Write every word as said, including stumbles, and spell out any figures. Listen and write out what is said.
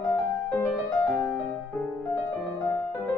(no speech)